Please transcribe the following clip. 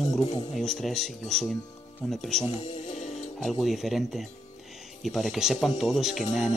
Un grupo, ellos tres, y yo soy una persona, algo diferente. Y para que sepan todos que, man,